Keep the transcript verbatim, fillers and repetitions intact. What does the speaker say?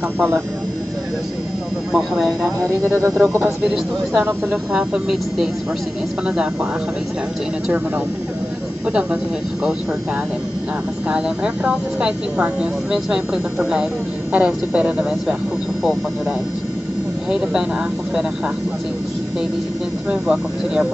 Kan vallen. Mogen wij u eraan herinneren dat roken pas weer is toegestaan op de luchthaven, mits deze voorzien is van een daarvoor aangewezen ruimte in de terminal. Bedankt dat u heeft gekozen voor K L M. Namens K L M Air France en SkyTeam Partners wensen wij een prettig verblijf en reist u verder, dan wensen wij een goed vervolg van uw reis. Een hele fijne avond verder, graag tot ziens. Ladies and gentlemen, welcome to the airport.